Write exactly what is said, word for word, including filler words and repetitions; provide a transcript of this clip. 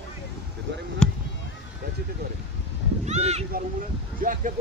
Te doare mâna? Dar ce te doare? Înțelegi limba română? Joacă, bă!